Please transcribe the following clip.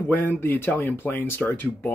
When the Italian planes started to bomb